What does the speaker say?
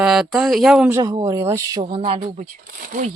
Та я вам вже говорила, що вона любить.